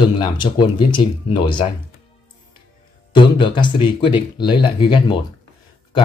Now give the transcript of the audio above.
Từng làm cho quân viễn chinh nổi danh. Tướng De Castries quyết định lấy lại Huguette 1. Cả.